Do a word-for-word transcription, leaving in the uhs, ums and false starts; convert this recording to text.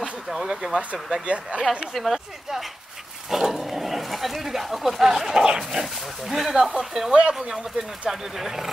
すーちゃん追いかけ回しとるだけやね。いや、シスまだ。すーちゃん。あ、ルルが怒ってる。ルルが怒ってる。親分や思ってるのちゃう、ルル。